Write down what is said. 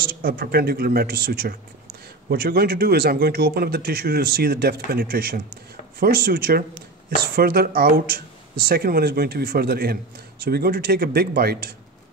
A perpendicular mattress suture. What you're going to do is I'm going to open up the tissue to see the depth penetration. First suture is further out, the second one is going to be further in. So we're going to take a big bite.